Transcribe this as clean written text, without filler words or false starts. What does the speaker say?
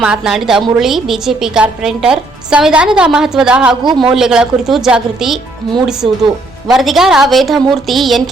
ಮಾತನಾಡಿದ Murali, BJP corporate, ಸಂವಿಧಾನದ ಮಹತ್ವದ ಹಾಗೂ ಮೌಲ್ಯಗಳ ಕುರಿತು ಜಾಗೃತಿ ಮೂಡಿಸುವುದು. ವರದಿಗಾರ ವೇದಮೂರ್ತಿ ಎನ್.